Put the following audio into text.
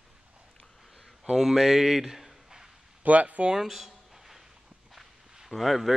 Homemade platforms. All right, very